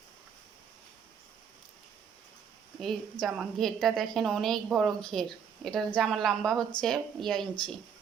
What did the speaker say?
এই জামা ঘেরটা দেখেন অনেক বড় ঘের। এটার জামা লম্বা হচ্ছে ইঞ্চি।